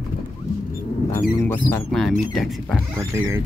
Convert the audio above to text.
बागलुङ बस पार्कमा हामी ट्याक्सी पार्क गर्दै गए।